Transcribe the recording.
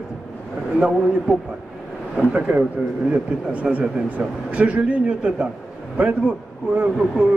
На уровне пупа. Там такая вот лет 15 назад я написал. К сожалению, это так. Поэтому